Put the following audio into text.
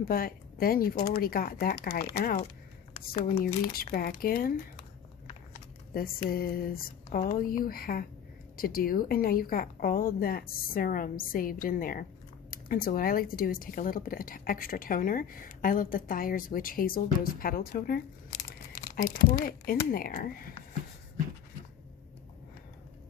But then you've already got that guy out. So when you reach back in, this is all you have to do. And now you've got all that serum saved in there. And so what I like to do is take a little bit of extra toner. I love the Thayer's Witch Hazel Rose Petal Toner. I pour it in there.